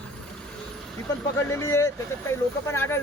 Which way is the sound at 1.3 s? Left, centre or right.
Centre.